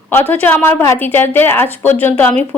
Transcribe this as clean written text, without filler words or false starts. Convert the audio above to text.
অথচ আমার ভাতিজাদের আজ পর্যন্ত আমি